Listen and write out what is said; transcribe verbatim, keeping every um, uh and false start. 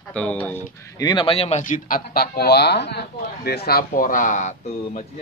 Tuh, ini namanya Masjid At-Taqwa, Desa Pora. Tuh, masjidnya.